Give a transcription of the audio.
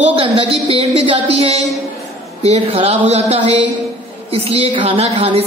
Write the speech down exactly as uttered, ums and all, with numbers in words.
वो गंदगी पेट में जाती है, पेट खराब हो जाता है। इसलिए खाना खाने।